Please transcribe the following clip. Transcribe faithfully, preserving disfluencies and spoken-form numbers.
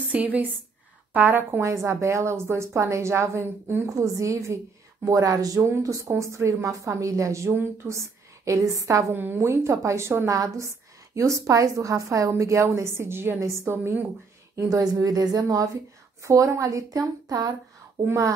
Possíveis para com a Isabela. Os dois planejavam, inclusive, morar juntos, construir uma família juntos. Eles estavam muito apaixonados e os pais do Rafael Miguel, nesse dia, nesse domingo, em dois mil e dezenove, foram ali tentar uma